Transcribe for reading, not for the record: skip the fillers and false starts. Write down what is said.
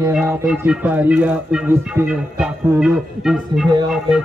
Realmente faria um espetáculo. Isso realmente.